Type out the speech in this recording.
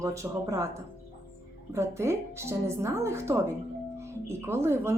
Молодшого брата. Брати ще не знали, хто він. І коли вони